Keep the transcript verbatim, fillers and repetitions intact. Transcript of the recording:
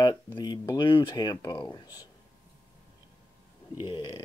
The blue tampos. Yeah.